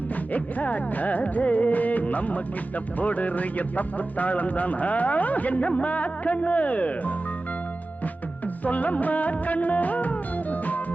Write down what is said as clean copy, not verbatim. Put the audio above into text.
காட்டாதே. நம்ம கிட்ட போடுறிய தப்பு தாளம் தான். என்னம்மா கண்ணு, சொல்லம்மா கண்ணு.